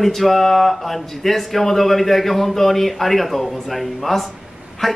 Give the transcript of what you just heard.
んにちは、アンジです。今日も動画見ていただき本当にありがとうございます。はい。